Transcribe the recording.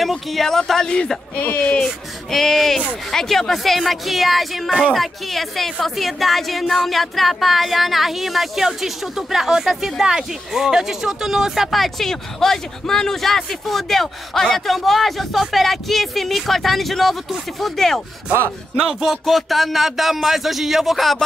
Mesmo que ela tá lisa. Ei, ei, é que eu passei maquiagem, mas aqui é sem falsidade. Não me atrapalha na rima que eu te chuto pra outra cidade. Eu te chuto no sapatinho, hoje, mano, já se fudeu. Olha a trombogem, eu sou fera aqui, se me cortar de novo, tu se fudeu. Ó, não vou cortar nada mais, hoje eu vou acabar.